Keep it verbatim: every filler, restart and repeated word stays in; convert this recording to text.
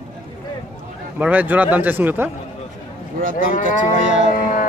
বড় ভাই, জোড়ার দাম চাইছেন কত? জোড়ার দাম চাচ্ছি ভাইয়া।